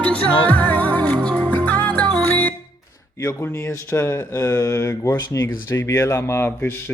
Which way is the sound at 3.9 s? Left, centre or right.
Left.